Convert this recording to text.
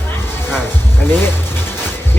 อันนี้